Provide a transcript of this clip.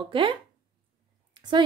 Okay, so.